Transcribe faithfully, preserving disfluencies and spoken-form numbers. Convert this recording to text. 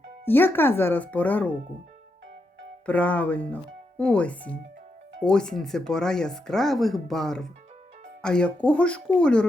Яка зараз пора року? Правильно, осінь. Осінь — це пора яскравих барв. А якого ж кольору